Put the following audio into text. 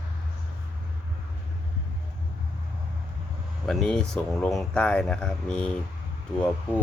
วันนี้ส่งลงใต้นะครับ มีตัวผู้